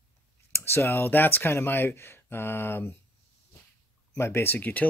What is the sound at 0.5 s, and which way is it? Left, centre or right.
Speech, left.